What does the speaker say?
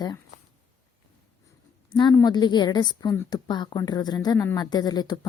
ನಾನು ಮೊದಲಿಗೆ 2 ಸ್ಪೂನ್ ತುಪ್ಪ ಹಾಕ್ಕೊಂಡಿರೋದ್ರಿಂದ ನಾನು ಮಧ್ಯದಲ್ಲಿ ತುಪ್ಪ.